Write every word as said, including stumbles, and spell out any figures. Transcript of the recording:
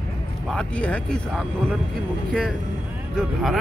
बात यह है कि इस आंदोलन की मुख्य जो धारा।